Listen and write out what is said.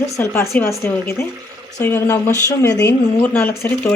ಸ್ವಲ್ಪ ಹಸಿ ವಾಸನೆ ಹೋಗಿದೆ. ಸೊ ಇವಾಗ ನಾವು ಮಶ್ರೂಮ್ ಅದೇನು 3-4 ಸರಿ.